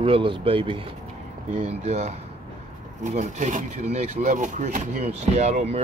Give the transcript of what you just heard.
Gorillas, baby. And we're going to take you to the next level, Christian, here in Seattle.